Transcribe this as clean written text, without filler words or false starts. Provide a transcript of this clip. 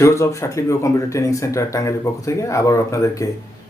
job সাতলিপি ও computer training centre টাঙ্গাইলের পক্ষ থেকে আবারও আপনাদেরকে